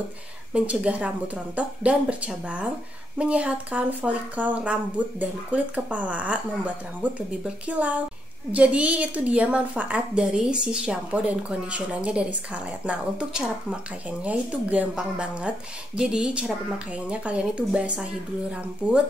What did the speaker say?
Mencegah rambut rontok dan bercabang, menyehatkan folikel rambut dan kulit kepala, membuat rambut lebih berkilau. Jadi itu dia manfaat dari si shampoo dan conditionernya dari Scarlett. Nah, untuk cara pemakaiannya itu gampang banget. Jadi cara pemakaiannya kalian itu basahi dulu rambut.